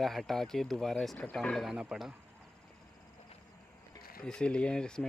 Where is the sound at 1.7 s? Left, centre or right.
Centre.